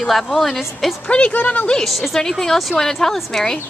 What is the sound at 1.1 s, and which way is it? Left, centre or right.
Speech, left.